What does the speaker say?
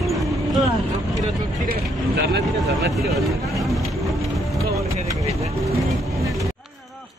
चोकतिर चोकतिर, झर्नातिर झर्नातिर cover गरेको होइन।